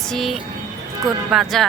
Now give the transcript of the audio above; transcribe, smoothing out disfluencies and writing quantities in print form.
Coat বাজার।